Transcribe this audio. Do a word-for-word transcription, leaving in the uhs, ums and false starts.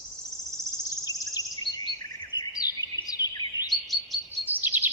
(no speech)